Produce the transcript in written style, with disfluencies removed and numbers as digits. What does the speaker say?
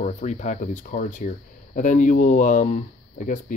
Or a 3-pack of these cards here. And then you will, I guess, be